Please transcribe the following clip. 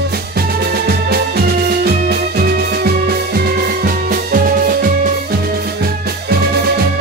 (no speech)